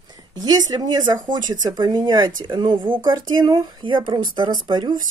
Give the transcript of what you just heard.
Если мне захочется поменять новую картину, я просто распорю.